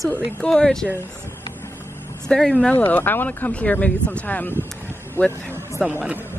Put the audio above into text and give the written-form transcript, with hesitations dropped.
Absolutely gorgeous. It's very mellow. I want to come here maybe sometime with someone.